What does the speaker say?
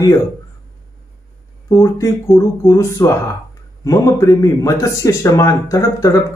पूर्ति कुरु कुरु स्वाहा। मम प्रेमी मत्स्य समान तड़प तड़प।